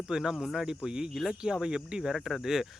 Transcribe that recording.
பார்த்தீங்கன்னா முன்னாடி போய் இலக்கியாவை எப்படி விரட்டுறது?